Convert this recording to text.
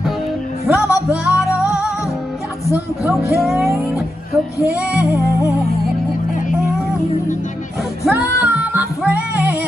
From a bottle, got some cocaine, cocaine. From a friend.